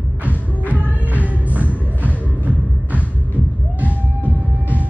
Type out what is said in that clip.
Quiet.